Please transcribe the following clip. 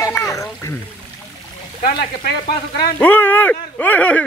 Carla, que pegue paso grande. ¡Uy, uy, uy, uy!